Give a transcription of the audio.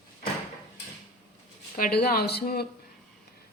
കടുക് ആവശ്യം.